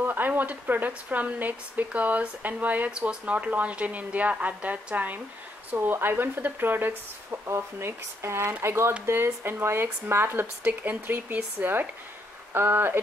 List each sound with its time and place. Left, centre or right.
0.0 s a sound: right
0.3 s speech: right
12.5 s speech: right